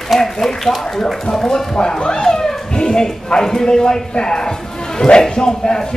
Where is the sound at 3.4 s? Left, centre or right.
Centre.